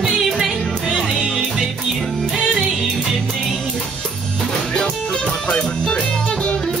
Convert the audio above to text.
Be make believe if you believed in me. My favourite trick.